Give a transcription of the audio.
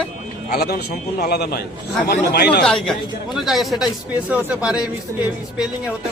আলাদা মানে সম্পূর্ণ আলাদা নয়, সামান্য মাইনর। কোনো জায়গায় সেটা স্পেসে হতে পারে, স্পেলিং এ হতে।